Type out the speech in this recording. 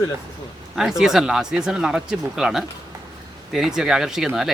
സീസണിൽ നിറച്ച് പൂക്കളാണ് തേനീച്ചയൊക്കെ ആകർഷിക്കുന്നത് അല്ലേ?